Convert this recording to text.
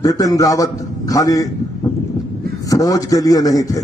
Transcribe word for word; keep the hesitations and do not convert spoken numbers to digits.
बिपिन रावत खाली फौज के लिए नहीं थे।